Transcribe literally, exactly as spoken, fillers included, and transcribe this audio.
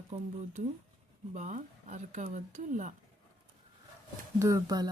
ಕೊಂಬು ದು ಬ ಅರ್ಕವತ್ತು ಲ. ದುರ್ಬಲ.